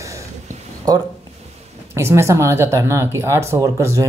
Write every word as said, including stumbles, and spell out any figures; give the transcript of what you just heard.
और इसमें ऐसा माना जाता है ना कि आठ सौ वर्कर्स जो है।